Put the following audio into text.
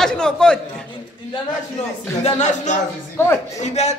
International coach. International coach.